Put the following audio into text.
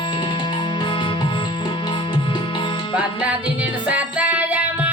বাদলা দিনের সাতায়।